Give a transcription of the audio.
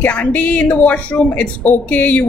Candy in the washroom, it's okay. You